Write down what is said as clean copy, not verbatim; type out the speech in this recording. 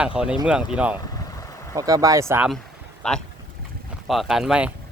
างเขาในเมืองพี่น้อง พอกระบ่าย 3ไป พอกันไหม